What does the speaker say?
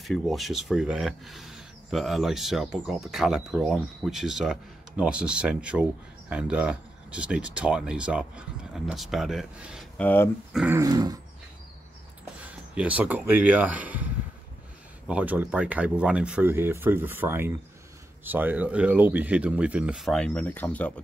Few washers through there, but like I said, I've got the caliper on, which is nice and central, and just need to tighten these up, and that's about it. Yes, I've got the hydraulic brake cable running through here, through the frame, so it'll all be hidden within the frame when it comes out the